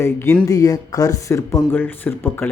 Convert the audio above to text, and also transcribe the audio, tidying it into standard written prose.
இந்திய கற்சிற்பங்கள் சிற்பக்கலை.